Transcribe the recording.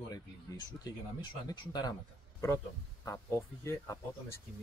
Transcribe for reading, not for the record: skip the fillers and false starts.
Η πληγή σου και για να μην σου ανοίξουν τα ράματα. Πρώτον, απόφυγε απότομες κινήσεις.